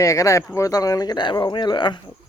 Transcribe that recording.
ม่ก็ได้ บ่ต้องอันนี้ก็ได้ บอกแม่เลยอ่ะ